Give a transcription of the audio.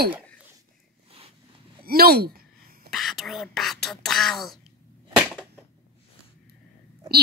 No! Battery about to die.